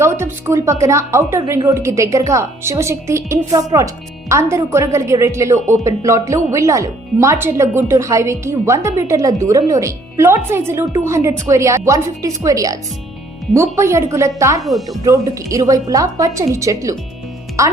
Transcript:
Gautam school పక్కన outer ring road కి దగ్గరగా శివశక్తి ఇన్ఫ్రా ప్రాజెక్ట్. అందరూ కొనగలిగే రేట్లలో ఓపెన్ ప్లాట్లు, విల్లాలు. మాచర్ల గుంటూరు హైవేకి 100 మీటర్ల దూరంలోనే. ప్లాట్ సైజులు 200 square yard, 150 square yards. 30 అడుగుల తార్ రోడ్డు, రోడ్డుకి ఇరువైపులా పచ్చని చెట్లు.